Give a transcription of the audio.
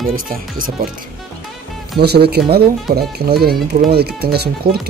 Esta parte. No se ve quemado para que no haya ningún problema de que tengas un corto.